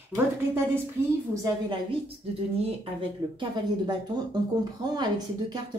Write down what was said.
Votre état d'esprit, vous avez la 8 de denier avec le cavalier de bâton. On comprend avec ces deux cartes.